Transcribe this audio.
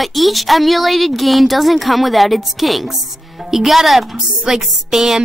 But each emulated game doesn't come without its kinks. You gotta, like, spam.